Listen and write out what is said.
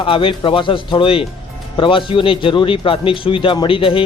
આવેલ પ્રવાસન સ્થળોએ પ્રવાસીઓને જરૂરી પ્રાથમિક સુવિધા મળી રહે.